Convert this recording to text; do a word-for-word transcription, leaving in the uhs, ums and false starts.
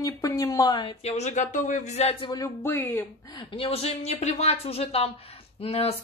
Не понимает. Я уже готова взять его любым. Мне уже, мне плевать уже там.